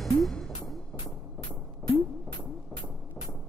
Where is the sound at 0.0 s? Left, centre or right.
Centre.